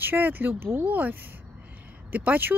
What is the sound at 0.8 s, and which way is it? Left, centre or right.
Speech, right.